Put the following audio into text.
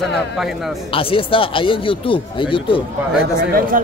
En las páginas. Así está, ahí en YouTube. En YouTube. Ahí te sigo.